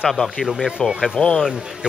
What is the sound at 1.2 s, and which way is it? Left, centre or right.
Speech, left.